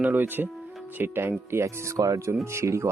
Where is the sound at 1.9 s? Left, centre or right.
Right.